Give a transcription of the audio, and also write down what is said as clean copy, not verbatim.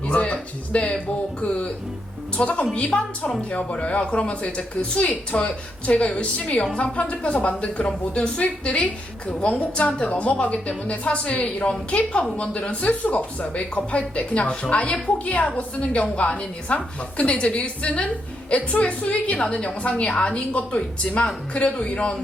노란 딱지. 네, 뭐 그 저작권 위반처럼 되어버려요. 그러면서 이제 그 수익, 제가 열심히 영상 편집해서 만든 그런 모든 수익들이 그 원곡자한테 넘어가기 때문에 사실 이런 케이팝 음원들은 쓸 수가 없어요. 메이크업 할 때. 그냥 맞아. 아예 포기하고 쓰는 경우가 아닌 이상. 맞다. 근데 이제 릴스는 애초에 수익이 나는 영상이 아닌 것도 있지만 그래도 이런